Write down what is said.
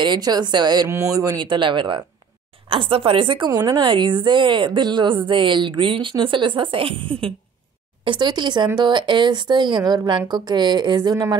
Derecho, se va a ver muy bonito, la verdad. Hasta parece como una nariz de los del Grinch, ¿no se les hace? Estoy utilizando este delineador blanco que es de una marca.